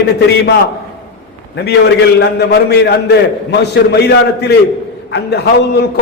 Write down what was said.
என்ன தெரியுமா? நபி அவர்கள் அந்த மறுமை அந்த மஹ்ஷர் மைதானத்திலே அந்த ஹவுலுல்.